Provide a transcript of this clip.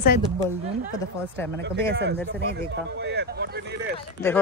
Inside the balloon for the first time. मैंने कभी ऐसे अंदर से नहीं देखा। देखो।